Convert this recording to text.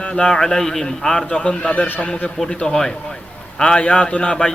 আলাইহিম, আর যখন তাদের সম্মুখে পঠিত হয়, আয়াতুনা।